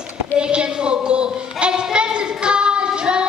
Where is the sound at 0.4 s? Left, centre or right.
Right.